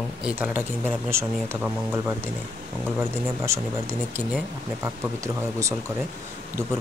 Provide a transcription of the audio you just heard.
এই থালাটা কিনবেন আপনি শনি অথবা মঙ্গলবার দিনে, মঙ্গলবার দিনে বা শনিবার দিনে কিনে আপনি পাক পবিত্র হয়ে গোসল করে দুপুর।